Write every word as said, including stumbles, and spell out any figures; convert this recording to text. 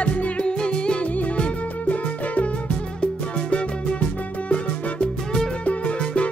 ابن عمي.